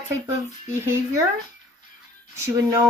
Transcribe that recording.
Type of behavior. She would know.